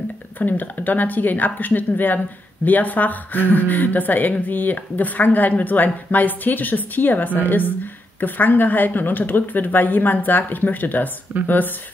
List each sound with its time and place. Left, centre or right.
0.4 s a woman's voice: left